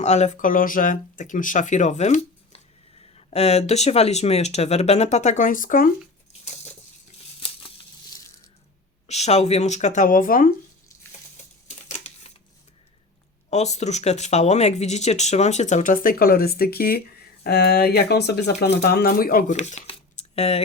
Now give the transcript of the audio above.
Ale w kolorze takim szafirowym. Dosiewaliśmy jeszcze werbenę patagońską, szałwię muszkatałową, ostróżkę trwałą. Jak widzicie, trzymam się cały czas tej kolorystyki, jaką sobie zaplanowałam na mój ogród.